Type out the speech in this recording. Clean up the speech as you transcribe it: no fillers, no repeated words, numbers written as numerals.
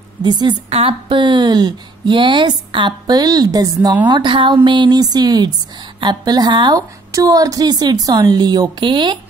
This is apple. Yes, apple does not have many seeds. Apple have 2 or 3 seeds only, okay?